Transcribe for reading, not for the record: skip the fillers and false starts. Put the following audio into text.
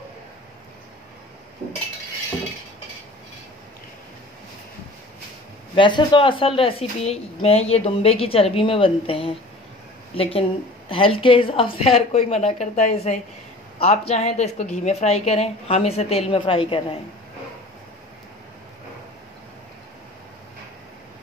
वैसे तो असल रेसिपी में ये दुम्बे की चर्बी में बनते हैं, लेकिन हेल्थ के हिसाब से हर कोई मना करता है इसे। आप चाहें तो इसको घी में फ्राई करें, हम इसे तेल में फ्राई कर रहे हैं।